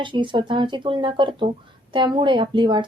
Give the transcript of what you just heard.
स्वतःची तुलना करतो, त्यामुळे आपली वाट.